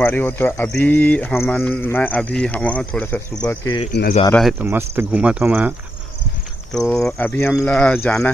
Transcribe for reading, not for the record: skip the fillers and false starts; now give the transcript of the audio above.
संगवारी हो तो अभी मैं अभी हवा थोड़ा सा सुबह के नज़ारा है तो मस्त घूमत हूँ मैं। तो अभी हमला जाना।